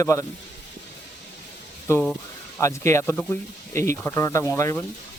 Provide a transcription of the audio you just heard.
পারেন। তো আজকে এতটুকুই, এই ঘটনাটা মনে রাখবেন।